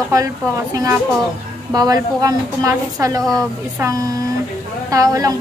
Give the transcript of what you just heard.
Protocol po kasi nga po, bawal po kami pumasok sa loob. Isang tao lang.